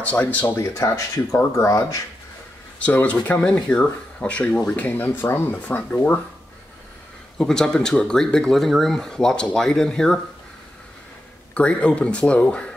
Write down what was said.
Outside, you saw the attached two-car garage. So as we come in here, I'll show you where we came in from, the front door. Opens up into a great big living room, lots of light in here. Great open flow.